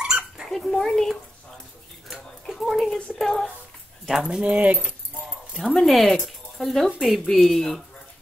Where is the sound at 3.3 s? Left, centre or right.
Centre.